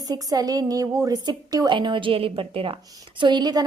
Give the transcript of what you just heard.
6ಅಲ್ಲಿ ನೀವು ರಿಸೆಪ್ಟಿವ್ ಎನರ್ಜಿಯಲ್ಲಿ ಬರ್ತೀರಾ. ಸೊ ಇಲ್ಲಿ ತನಕ.